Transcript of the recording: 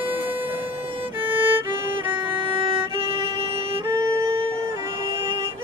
(no speech)